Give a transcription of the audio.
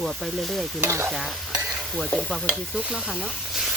คั่วไปเรื่อยๆพี่น้องจ๋า คั่วจนกว่าเพิ่นสิสุกเนาะค่ะเนาะ